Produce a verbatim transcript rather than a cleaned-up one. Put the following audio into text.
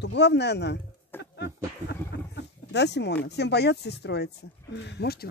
То главное она. Да, Симона? Всем бояться и строиться. Можете.